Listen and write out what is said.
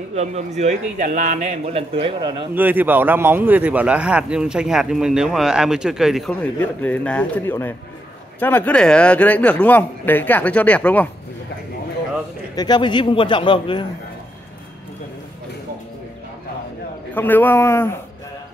Ươm dưới cái giàn lan ấy, mỗi lần tưới bắt đầu nó. Người thì bảo là móng, người thì bảo là hạt, nhưng chanh hạt, nhưng mà nếu mà ai mới chơi cây thì không thể biết được cái lá chất liệu này. Chắc là cứ để cái đấy cũng được đúng không? Để cái cạc đấy cho đẹp đúng không? Cái các cái jeep không quan trọng đâu. Không, nếu mà.